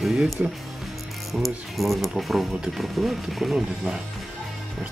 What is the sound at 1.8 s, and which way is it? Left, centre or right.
Speech, centre.